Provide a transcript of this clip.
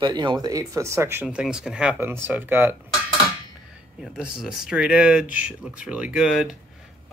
But, you know, with an 8-foot section, things can happen. So I've got, you know, this is a straight edge. It looks really good.